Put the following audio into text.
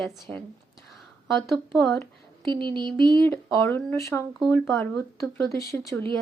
অতঃপর তিনি নিবিড় অরণ্য সংকুল পার্বত্য প্রদেশে চলিয়া।